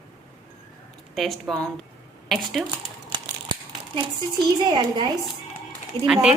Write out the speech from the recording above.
Taste బాగుంటుంది. Next? Next cheese వేయాలి guys. ఇది అంటే.